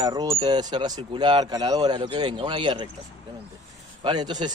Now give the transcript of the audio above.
Router, sierra circular, caladora, lo que venga, una guía recta simplemente, ¿vale? Entonces.